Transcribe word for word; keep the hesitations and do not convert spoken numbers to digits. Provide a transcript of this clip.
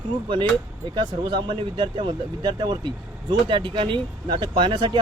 क्रूरपणे एका सर्वसामान्य विद्यार्थ्या विद्यार्थ्यावरती जो त्या ठिकाणी नाटक पाहण्यासाठी.